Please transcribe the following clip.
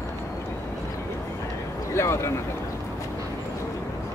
Y la otra, Natalia.